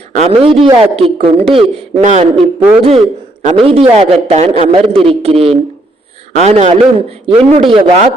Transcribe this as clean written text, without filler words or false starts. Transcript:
அமைதியாக்கிக் கொண்டு நான் இப்போது அமைதியாகத்தான் அமர்ந்திருக்கிறேன். ஆனாலும் என்னுடைய